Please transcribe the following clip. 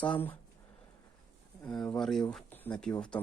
Сам варив напівавтомат.